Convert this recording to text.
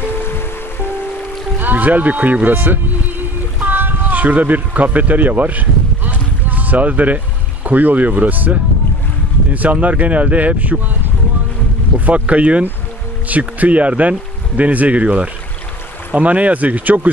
Güzel bir kıyı burası. Şurada bir kafeterya var. Sazdere koyu oluyor burası. İnsanlar genelde hep şu ufak kayığın çıktığı yerden denize giriyorlar. Ama ne yazık ki çok güzel.